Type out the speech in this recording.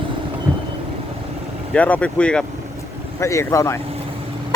เดี๋ยวเราไปคุยกับ พระเอกเราหน่อย